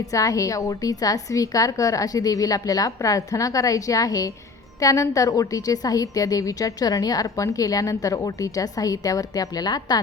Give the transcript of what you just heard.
आहे. या ओटीचा स्वीकार कर अशी देवीला आपल्याला प्रार्थना करायची आहे. त्यानंतर ओटीचे साहित्य देवीच्या चरणी अर्पण केल्यानंतर ओटीच्या साहित्यावरती आपल्याला.